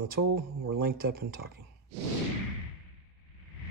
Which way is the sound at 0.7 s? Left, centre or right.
Right.